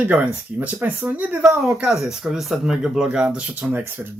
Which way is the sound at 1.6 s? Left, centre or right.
Centre.